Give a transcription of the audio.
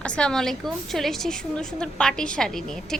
আসসালামু আলাইকুম, চলে এসেছি সুন্দর সুন্দর পাটি শাড়ি নিয়ে, ঠিক।